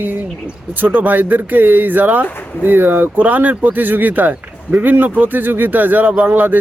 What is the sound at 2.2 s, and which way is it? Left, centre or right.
Speech, left.